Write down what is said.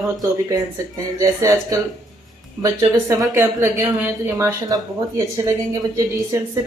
हो तो भी पहन सकते हैं। जैसे आजकल बच्चों के समर कैंप लगे हुए हैं तो ये माशाल्लाह बहुत ही अच्छे लगेंगे बच्चे, डिसेंट से।